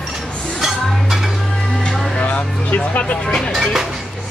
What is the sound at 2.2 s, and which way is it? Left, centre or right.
Speech, left.